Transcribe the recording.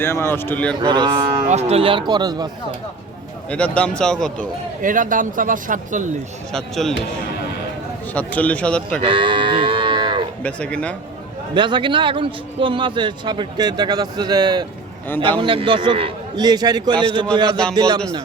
আর অস্ট্রেলিয়ার করস। অস্ট্রেলিয়ার করস বাচ্চা। এটার দাম চাও কত? এটার দাম চাবা 47। 47, 47,000 টাকা। জি। বেচা কিনা? বেচা কিনা এখন কম আছে সাপেক্ষে, দেখা যাচ্ছে যে এখন এক দর্শক লিয়ে সারি করলে যে 2000 দিলাম না।